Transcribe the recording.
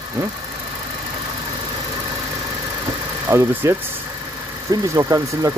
Ne? Also bis jetzt finde ich noch keine Zylinder.